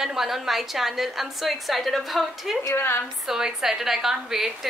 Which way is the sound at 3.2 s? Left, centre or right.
Centre.